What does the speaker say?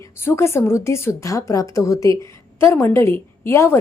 सुख समृद्धी सुद्धा प्राप्त होते. तर मंडळी, या